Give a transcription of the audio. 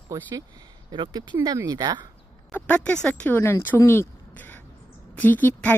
꽃이 이렇게 핀답니다. 텃밭에서 키우는 종이 디지털.